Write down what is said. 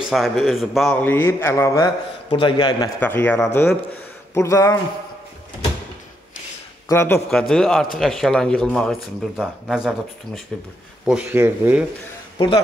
Sahibi özü bağlayıb, əlavə burada yay mətbəxi yaradıb. Burada qladovkadır, artıq əşyaların yığılmağı üçün burada nəzərdə tutulmuş bir boş yerdir. Burada.